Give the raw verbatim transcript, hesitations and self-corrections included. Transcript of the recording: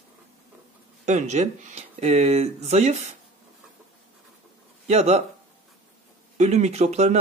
Önce e, zayıf ya da ölü mikroplar ne